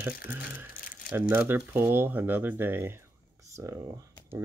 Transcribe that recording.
Another pull, another day. So we're